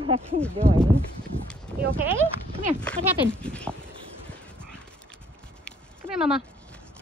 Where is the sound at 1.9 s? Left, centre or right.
Centre.